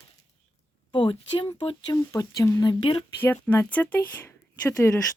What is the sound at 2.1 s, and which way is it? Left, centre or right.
Speech, left.